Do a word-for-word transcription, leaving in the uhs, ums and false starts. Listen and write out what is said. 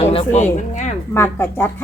แล้วก็ มันงาม มักกะจัด